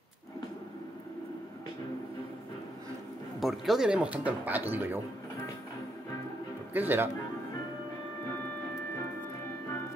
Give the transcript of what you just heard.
¿Por qué odiaremos tanto al pato, digo yo? ¿Por qué será?